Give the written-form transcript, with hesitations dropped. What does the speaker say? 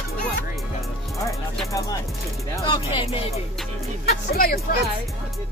All right, now check out mine. Check it out. Okay, maybe. What about your friends?